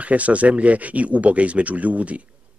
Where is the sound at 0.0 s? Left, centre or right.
Right.